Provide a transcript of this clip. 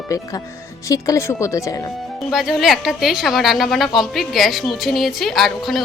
অপেক্ষা, শীতকালে শুকোতে চায় না। বাজে হলে 1:23, আমার রান্নাবান্না কমপ্লিট, গ্যাস মুছে নিয়েছি। আর ওখানে